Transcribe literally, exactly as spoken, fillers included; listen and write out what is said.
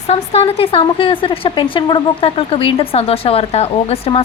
സംസ്ഥാനത്തെ സാമൂഹിക സുരക്ഷ പെൻഷൻ ഗുണഭോക്താക്കൾക്ക് വീണ്ടും സന്തോഷ വാർത്ത. ഓഗസ്റ്റ് മാസം.